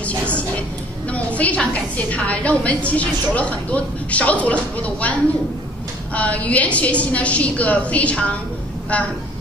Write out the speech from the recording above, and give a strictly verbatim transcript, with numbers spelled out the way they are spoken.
学习。那么我非常感谢他，让我们其实走了很多，少走了很多的弯路。呃，语言学习呢是一个非常呃。